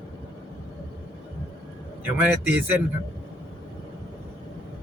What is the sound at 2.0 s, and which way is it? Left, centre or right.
Speech, centre.